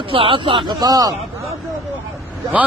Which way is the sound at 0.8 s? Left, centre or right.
Right.